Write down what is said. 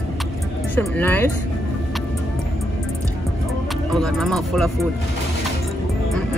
Shrimp nice. Oh God, my mouth full of food.